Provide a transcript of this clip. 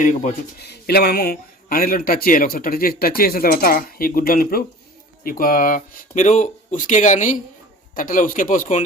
తెలియకపోవచ్చు. ఇలా మనము అన్నిట్లో టచ్ చేయాలి. ఒకసారి టచ్ చేసిన తర్వాత ఈ గుడ్లను ఇప్పుడు మీరు ఉసుకే కానీ తట్టలో ఉసుకే పోసుకోండి.